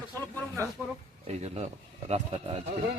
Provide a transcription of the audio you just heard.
এই জন্য রাস্তাটা আজকে।